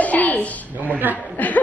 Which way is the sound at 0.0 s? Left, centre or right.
Left.